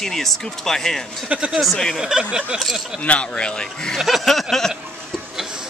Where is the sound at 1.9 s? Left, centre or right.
Centre.